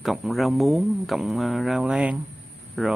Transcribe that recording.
Cọng rau muống, cọng rau lang. Rồi.